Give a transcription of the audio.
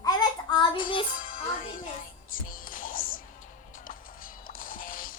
Evet, abimiz. Abimiz.